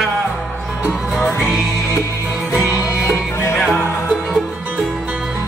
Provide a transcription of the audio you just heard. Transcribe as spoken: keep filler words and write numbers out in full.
Vin dimineața.